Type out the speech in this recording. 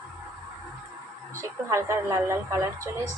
সে একটু হালকা লাল লাল কালার চলে এসছে।